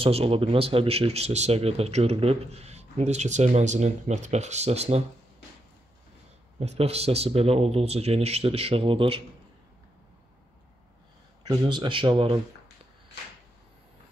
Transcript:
Söz ola bilməz, hər bir şey yüksək səviyyədə görülüb. İndi keçək mənzilin mətbəx hissəsinə. Mətbəx hissəsi belə olduqca genişdir, işıqlıdır. Gördüyünüz əşyaların.